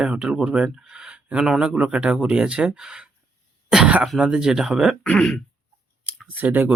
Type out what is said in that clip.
Hotel করবেন। এখানে অনেকগুলো ক্যাটাগরি আছে, আপনাদের যেটা হবে সেটাই।